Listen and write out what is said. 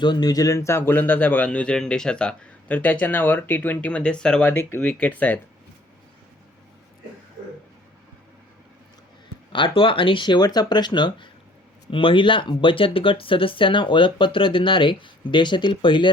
जो न्यूझीलंडचा गोलंदाज आहे बघा, न्यूझीलंड देशाचा, तर त्याच्या नावावर T20मध्ये सर्वाधिक विकेट्स आहेत. आठवा आणि शेवटचा प्रश्न, महिला बचत गट सदस्यांना ओळखपत्र देणारे देशातील पहिले